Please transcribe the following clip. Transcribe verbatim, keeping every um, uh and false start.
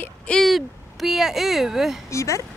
Y B U. Iber?